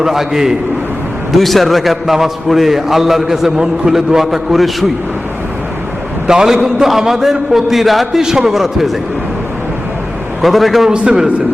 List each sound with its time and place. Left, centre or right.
0.0 s a man's voice: centre
6.2 s a man's voice: centre
10.4 s a man's voice: centre
10.8 s a man's voice: centre